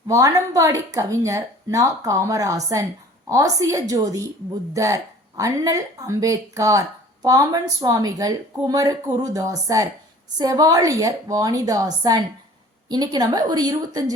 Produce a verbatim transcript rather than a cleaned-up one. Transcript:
வானம்பாடி கவிஞர் நா. காமராசன், ஆசிய ஜோதி புத்தர், அண்ணல் அம்பேத்கர், பாம்பன் சுவாமிகள் குமரகுருதாசர், செவாலியர் வாணிதாசன். இன்னைக்கு நம்ம ஒரு இருபத்தஞ்சு.